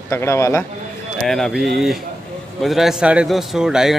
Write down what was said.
तगड़ा वाला। एंड अभी बज रहा है 2:30, सो 2.5।